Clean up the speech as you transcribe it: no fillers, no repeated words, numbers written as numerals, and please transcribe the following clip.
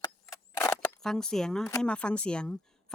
ฟังเสียงเนาะ ให้มาฟังเสียง